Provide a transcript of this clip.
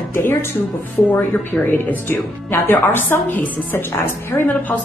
A day or two before your period is due. Now, there are some cases, such as perimenopausal